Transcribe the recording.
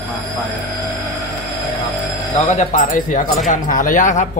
มาไฟ นะครับเราก็จะปาดไอเสียก่อนแล้วกันหาระยะครับ